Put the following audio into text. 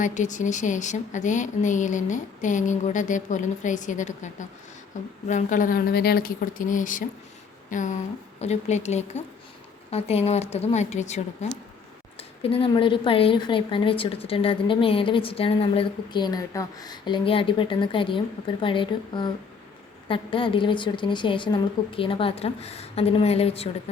മാറ്റി വെച്ചതിന് ശേഷം അതേ നെയ്യിൽ തന്നെ തേങ്ങയും കൂടെ അതേപോലെ ഒന്ന് ഫ്രൈ ചെയ്തെടുക്കാം കേട്ടോ. ബ്രൗൺ കളറാവുന്ന വരെ ഇളക്കി കൊടുത്തതിന് ശേഷം ഒരു പ്ലേറ്റിലേക്ക് ആ തേങ്ങ വറുത്തത് മാറ്റി വെച്ച് കൊടുക്കുക. പിന്നെ നമ്മളൊരു പഴയൊരു ഫ്രൈ പാൻ വെച്ച് കൊടുത്തിട്ടുണ്ട്. അതിന്റെ മേലെ വെച്ചിട്ടാണ് നമ്മളിത് കുക്ക് ചെയ്യുന്നത് കേട്ടോ. അല്ലെങ്കിൽ അടി പെട്ടെന്ന് കരിയും. അപ്പോൾ ഒരു പഴയൊരു തട്ട് അടിയിൽ വെച്ച് കൊടുത്തതിന് ശേഷം നമ്മൾ കുക്ക് ചെയ്യുന്ന പാത്രം അതിന് മേലെ വെച്ച് കൊടുക്കുക.